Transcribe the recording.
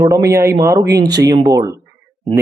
ഉടമയായി മാറുകയും ചെയ്യുമ്പോൾ.